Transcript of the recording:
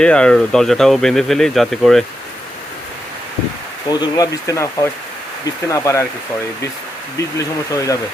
আর দরজাটাও বেঁধে ফেলি যাতে করে কবুতরগুলো ভিজতে না হয়, ভিজতে না পারে আর কি, সরি, ভিজলে সমস্যা হয়ে যাবে।